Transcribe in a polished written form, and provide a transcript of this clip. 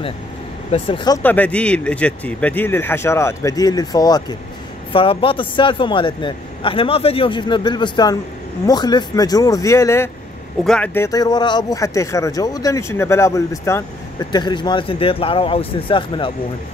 بس الخلطة بديل اجتي، بديل للحشرات، بديل للفواكه. فرباط السالفة مالتنا إحنا ما فد يوم شفنا بالبستان مخلف مجرور ذيله وقاعد يطير وراء أبوه حتى يخرجه، ودني كنا بلابل البستان التخريج مالتهم يطلع روعه واستنساخ من ابوهن.